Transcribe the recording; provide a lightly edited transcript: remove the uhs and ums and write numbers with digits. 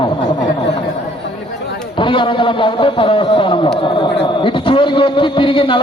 తిరిగి అరంగలం లాగితే 10వ స్థానంలో. ఇటు చివరికి వచ్చి తిరిగి.